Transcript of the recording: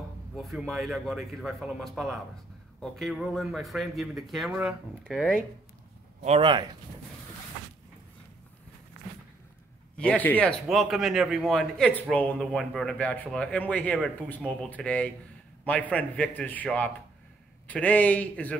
Vou filmar ele agora aí que ele vai falar umas palavras. Ok, Roland, my friend, give me the camera. Okay. All right. Yes, okay. Yes. Welcome in, everyone. It's Roland, the One Burner Bachelor, and we're here at Boost Mobile today, my friend Victor's shop. Today is a